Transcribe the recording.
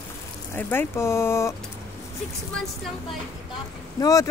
Bye-bye po. 6 months lang tayo, tita. No,